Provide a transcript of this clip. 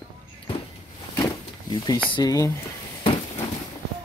UPC.